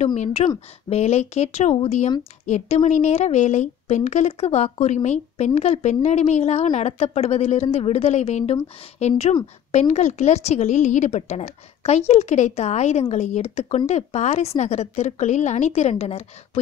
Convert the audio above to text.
என்றும், வேலைக்கேற்ற ஊதியம், 8 மணி நேர வேலை, பெண்களுக்கு வாக்குரிமை, பெண்கள் பெண்ணடிமைகளாக நடத்தப்படுவதிலிருந்து விடுதலை வேண்டும் என்றும் பெண்கள் கிளர்ச்சிகளில் ஈடுபட்டனர். கையில் கிடைத்த ஆயுதங்களை எடுத்துக்கொண்டு பாரிஸ் நகர தெருக்களில் அணிதிரண்டனர்.